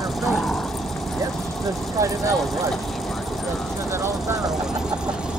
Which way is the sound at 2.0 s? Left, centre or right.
Right.